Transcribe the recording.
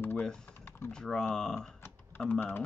Withdraw amount.